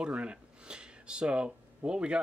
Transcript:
Motor in it. So what we got